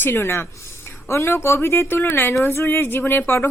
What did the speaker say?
ছিল না। অন্য কবিদের তুলনায় নজরুলের জীবনের পটভূমি।